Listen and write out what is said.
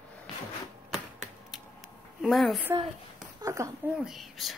Matter of fact, I got more games.